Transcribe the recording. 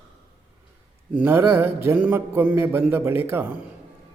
ನರ ಜನ್ಮಕ್ಕೊಮ್ಮೆ ಬಂದ ಬಳಿಕ.